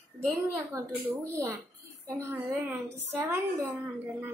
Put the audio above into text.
Then we are going to do here. Then 197, then 197.